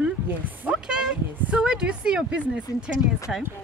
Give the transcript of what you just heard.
Yes. Okay. Yes. So where do you see your business in 10 years' time?